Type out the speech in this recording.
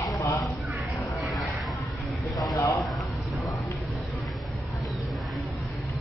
Mà. Cái con đâu?